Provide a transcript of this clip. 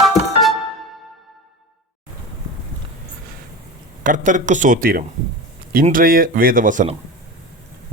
கர்த்தருக்கு சோத்திரம். இன்றைய வேதவசனம்.